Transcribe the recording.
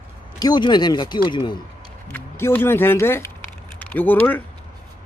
끼워주면 됩니다. 끼워주면 되는데 요거를.